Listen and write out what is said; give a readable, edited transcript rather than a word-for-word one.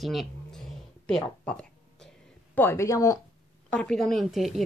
Però vabbè. Poi vediamo rapidamente i